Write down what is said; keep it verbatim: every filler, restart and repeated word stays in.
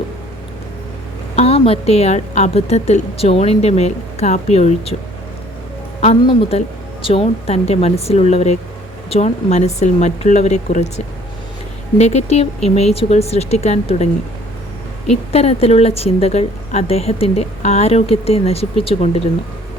ആ മറ്റേയാൾ അബദ്ധത്തിൽ ജോണിന്റെ മേൽ കാപ്പിയൊഴിച്ചു. അന്നുമുതൽ ജോൺ തന്റെ മനസ്സിലുള്ളവരെ ജോൺ മനസ്സിൽ മറ്റുള്ളവരെക്കുറിച്ച് നെഗറ്റീവ് ഇമേജുകൾ സൃഷ്ടിക്കാൻ തുടങ്ങി. ഇത്തരത്തിലുള്ള ചിന്തകൾ അദ്ദേഹത്തിന്റെ ആരോഗ്യത്തെ നശിപ്പിച്ചുകൊണ്ടിരുന്നു.